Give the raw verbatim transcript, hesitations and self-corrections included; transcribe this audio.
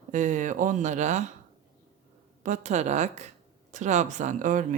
E, onlara batarak trabzan örmeye.